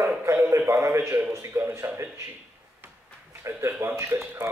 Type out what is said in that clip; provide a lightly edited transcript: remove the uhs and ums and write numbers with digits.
Քանի որ մեր բանավեճը ոստիկանության հետ չի, այդտեղ բան չկա, այսինքն։